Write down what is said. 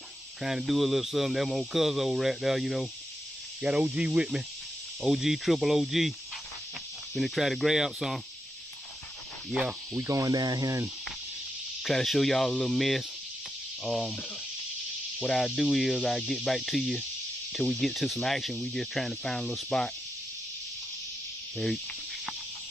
Trying to do a little something. That my old cousin over right there, you know. Got OG with me. OG, triple OG. Finna try to grab some. Yeah, we going down here and try to show y'all a little mess. What I do is I get back to you till we get to some action. We just trying to find a little spot. Hey.